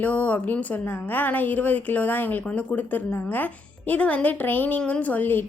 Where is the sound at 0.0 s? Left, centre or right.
Left.